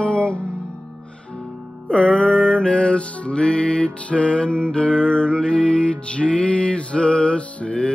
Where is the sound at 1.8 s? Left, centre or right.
Left.